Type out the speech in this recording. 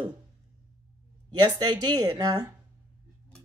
Yes, they did now.